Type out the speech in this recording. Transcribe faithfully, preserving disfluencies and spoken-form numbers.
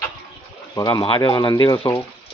बघा, महादेव नंदी असो.